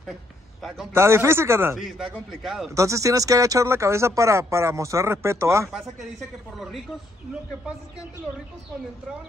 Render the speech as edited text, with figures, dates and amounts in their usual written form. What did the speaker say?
Está complicado. Está difícil, carnal. Sí, está complicado. Entonces tienes que agachar la cabeza para mostrar respeto, ¿va? Lo que pasa es que dice que por los ricos. Lo que pasa es que antes los ricos cuando entraban